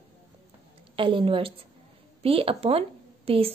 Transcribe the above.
L inverse, P upon P।